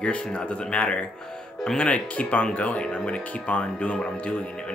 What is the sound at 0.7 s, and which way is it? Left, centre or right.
Speech, centre.